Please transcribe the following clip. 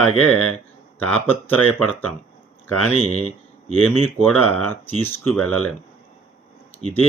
అలాగే తాపత్రయపడతాం, కానీ ఏమీ కూడా తీసుకువెళ్ళలేం. ఇదే.